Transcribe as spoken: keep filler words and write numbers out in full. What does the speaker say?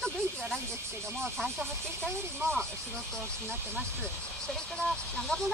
と元気がないんですけども、最初発見したよりもすごく大きくなってます。それから長物。